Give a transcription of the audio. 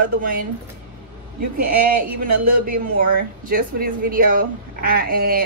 Other one, you can add even a little bit more. Just for this video, I add